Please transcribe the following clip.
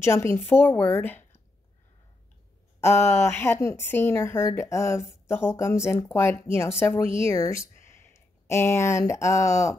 Jumping forward, hadn't seen or heard of the Holcombs in quite, several years. And